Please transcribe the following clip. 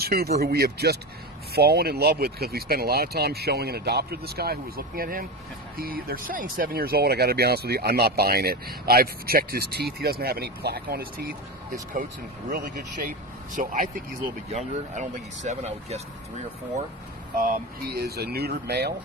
Hoover, who we have just fallen in love with because we spent a lot of time showing an adopter this guy who was looking at him. They're saying 7 years old. I got to be honest with you, I'm not buying it. I've checked his teeth. He doesn't have any plaque on his teeth. His coat's in really good shape. So I think he's a little bit younger. I don't think he's 7. I would guess 3 or 4. He is a neutered male.